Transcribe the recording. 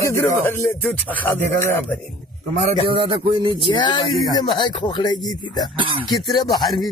कितरे भर ले तू ठका देखा तुम्हारा देवदादा कोई नहीं। माय खोखड़ेगी थी कितरे बाहर भी।